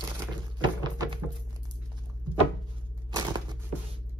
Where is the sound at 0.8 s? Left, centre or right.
Centre.